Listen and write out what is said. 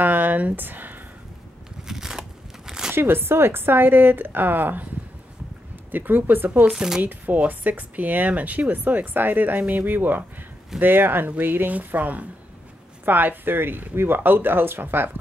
And she was so excited. The group was supposed to meet for 6 p.m. and she was so excited. I mean, we were there and waiting from 5:30. We were out the house from 5.